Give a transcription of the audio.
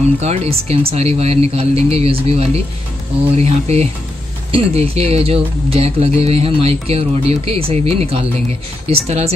Card, इसके हम सारी वायर निकाल लेंगे USB वाली। और यहाँ पे देखिए ये जो जैक लगे हुए हैं माइक के और ऑडियो के, इसे भी निकाल लेंगे। इस तरह से।